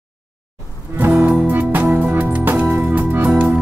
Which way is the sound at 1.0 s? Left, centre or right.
Right.